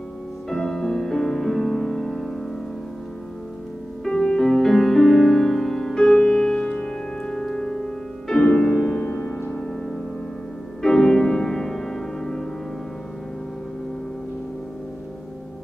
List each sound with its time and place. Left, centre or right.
0.5 s music: centre
4.0 s music: centre
6.6 s music: centre
9.0 s music: left
10.8 s music: centre